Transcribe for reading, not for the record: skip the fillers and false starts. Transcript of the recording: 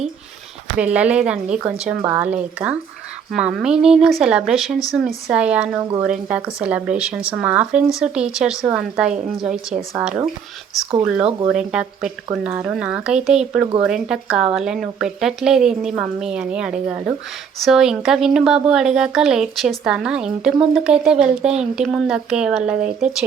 వెళ్ళలేదండి, కొంచెం బాగాలేక. మమ్మీ నేను సెలబ్రేషన్స్ మిస్ అయ్యాను, గోరింటాకు సెలబ్రేషన్స్. మా ఫ్రెండ్స్ టీచర్స్ అంతా ఎంజాయ్ చేశారు. స్కూల్లో గోరింటాకు పెట్టుకున్నారు. నాకైతే ఇప్పుడు గోరింటాకు కావాలి, నువ్వు పెట్టట్లేదు ఏంది మమ్మీ అని అడిగాడు. సో ఇంకా విన్నుబాబు అడిగాక లేట్ చేస్తానా, ఇంటి ముందుకైతే వెళ్తే ఇంటి ముందు అక్కే వాళ్ళదైతే.